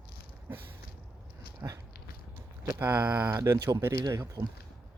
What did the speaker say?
จะพาเดินชมไปเรื่อยๆครับผม